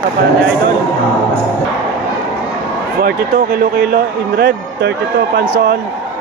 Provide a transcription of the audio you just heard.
Para ni Idol. 42 kilo-kilo in red, 32 Pansol.